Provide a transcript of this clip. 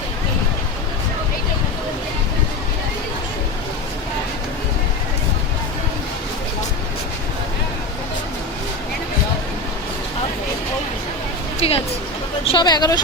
ঠিক আছে, সব 1100।